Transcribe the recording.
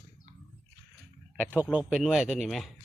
กระทกลกเป็นหน่วยตัวนี้ไหม